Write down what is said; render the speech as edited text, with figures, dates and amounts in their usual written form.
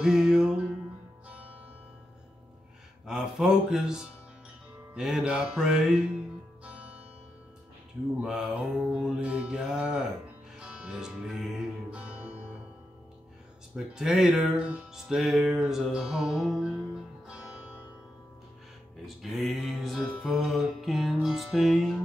Hill. I focus and I pray to my only God that's live. Spectator stares a hole. His gaze it fucking stings.